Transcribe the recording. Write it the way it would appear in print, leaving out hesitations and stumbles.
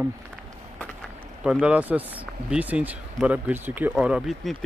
15 से 20 इंच बर्फ़ गिर चुकी है और अभी इतनी।